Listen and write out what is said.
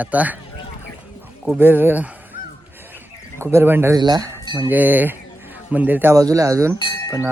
आता कुबेर कुबेर भंडारीला, म्हणजे मंदिर त्या बाजूला आहे अजून पण.